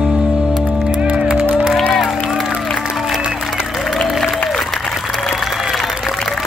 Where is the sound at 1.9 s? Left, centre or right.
Centre.